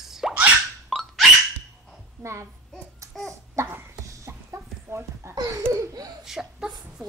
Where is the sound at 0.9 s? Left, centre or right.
Centre.